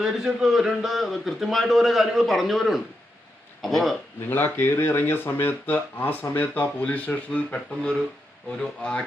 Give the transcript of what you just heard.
സഹകരിച്ചിട്ടവരുണ്ട്, കൃത്യമായിട്ട് ഓരോ കാര്യങ്ങൾ പറഞ്ഞവരുണ്ട്. അപ്പോൾ നിങ്ങളാ കയറി ഇറങ്ങിയ സമയത്ത് ആ പോലീസ് സ്റ്റേഷനിൽ പെട്ടെന്നൊരു